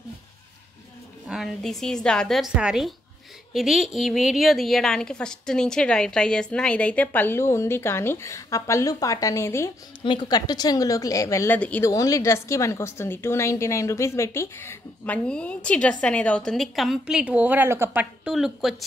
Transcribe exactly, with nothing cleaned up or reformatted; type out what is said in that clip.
And this is the other saree. ఇది ఈ video తీయడానికి ఫస్ట్ నుంచి ట్రై ట్రై చేస్తున్నా. ఇదైతే పళ్ళు ఉంది, కానీ ఆ పళ్ళు పార్ట్ అనేది మీకు కట్టు చెంగులోకి లే- వెళ్ళదు. ఇది ఓన్లీ డ్రెస్కి మనకు వస్తుంది. Two ninety nine rupees పెట్టి మంచి డ్రెస్ అనేది అవుతుంది. కంప్లీట్ ఓవరాల్ ఒక పట్టు లుక్ వచ్చి.